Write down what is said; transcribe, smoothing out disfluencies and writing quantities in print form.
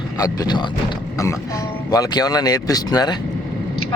అద్భుతం, అద్భుతం అమ్మ. వాళ్ళకి ఏమన్నా నేర్పిస్తున్నారా?